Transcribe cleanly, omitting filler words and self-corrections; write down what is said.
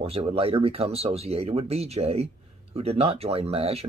Of course, it would later become associated with BJ, who did not join MASH.